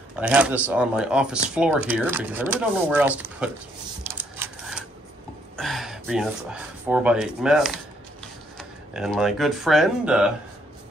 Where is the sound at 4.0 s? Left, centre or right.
Centre.